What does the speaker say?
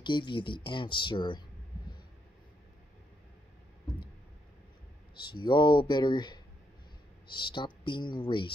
Gave you the answer. So y'all better stop being racist.